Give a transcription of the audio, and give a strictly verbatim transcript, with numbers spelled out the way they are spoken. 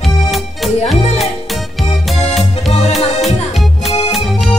Y ándale, pobre Martina.